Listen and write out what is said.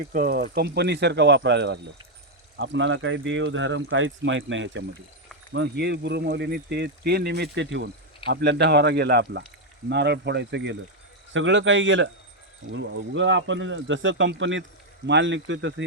एक कंपनीसारखं वापरायला लागलो. आपणाला काही देव धर्म काहीच माहीत नाही ह्याच्यामध्ये. मग हे गुरुमाऊलीने ते ते निमित्त ठेवून आपल्या डहारा गेला, आपला नारळ फोडायचं गेलं, सगळं काही गेलं. उगं आपण जसं कंपनीत माल निघतोय तसं.